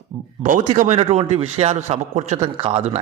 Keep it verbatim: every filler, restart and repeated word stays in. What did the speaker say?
భౌతికమైనటువంటి విషయాలు సమకూర్చటం కాదు.